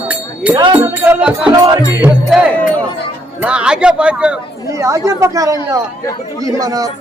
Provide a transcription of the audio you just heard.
నా ఆజ్ఞ. నీ ఆజ్ఞ ప్రకారంగా ఈ మన.